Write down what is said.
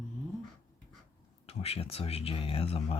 Tu się coś dzieje, zobacz.